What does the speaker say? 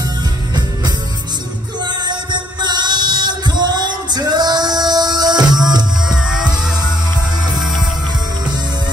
ฉันกลายเป็นหมาของเธอ